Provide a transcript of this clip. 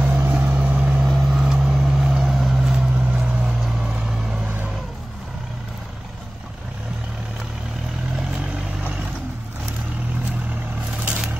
(no speech)